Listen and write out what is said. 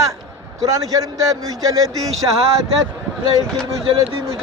Kur'an-ı Kerim'de müjdelediği şehadetle ilgili müjdelediği.